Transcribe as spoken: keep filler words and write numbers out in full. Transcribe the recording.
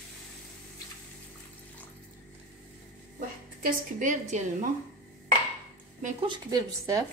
واحد كاس كبير ديال الماء، ما يكونش كبير بزاف.